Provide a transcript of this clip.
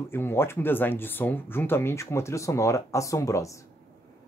E um ótimo design de som juntamente com uma trilha sonora assombrosa.